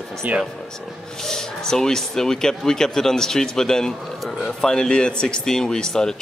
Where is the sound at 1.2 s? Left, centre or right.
Centre.